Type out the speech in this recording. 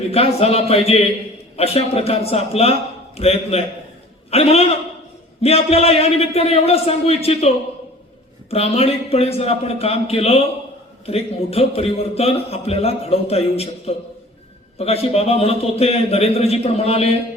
विकास झाला पाहिजे, अशा प्रकारचा आपला प्रयत्न आहे. आणि म्हणून मी आपल्याला या निमित्ताने एवढंच सांगू इच्छितो, प्रामाणिकपणे जर आपण काम केलं तर एक मोठं परिवर्तन आपल्याला घडवता येऊ शकतं. मगाशी बाबा म्हणत होते, नरेंद्रजी पण म्हणाले.